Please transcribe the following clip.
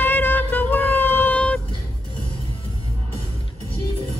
Light of the world.